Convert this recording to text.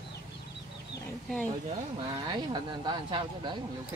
7 cây. Tôi nhớ mà ấy hình người ta làm sao chứ để nhiều khi.